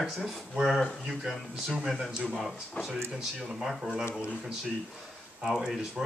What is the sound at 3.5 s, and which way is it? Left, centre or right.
Speech, centre.